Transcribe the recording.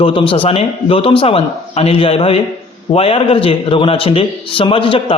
Gautam Sasane, Gautam Sawant, Anil Jaybhave, YR Garje, Raghunath Shinde, Sambhaji Jagtap.